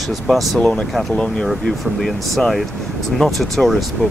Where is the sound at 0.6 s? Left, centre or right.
Centre.